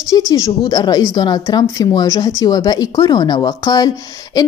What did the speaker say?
تشتيت جهود الرئيس دونالد ترامب في مواجهة وباء كورونا، وقال إن